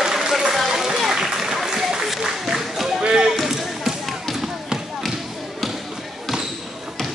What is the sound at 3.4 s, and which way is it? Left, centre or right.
Basketball bounce, centre.